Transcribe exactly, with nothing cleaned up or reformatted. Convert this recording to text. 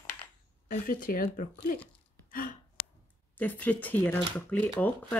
Är det friterad broccoli? Det är friterad broccoli och vad